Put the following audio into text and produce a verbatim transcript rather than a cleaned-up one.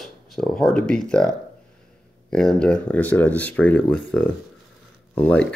So hard to beat that. And uh, like I said, I just sprayed it with uh, a light.